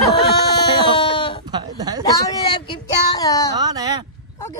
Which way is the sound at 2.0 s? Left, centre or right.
Centre.